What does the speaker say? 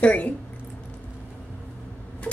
3.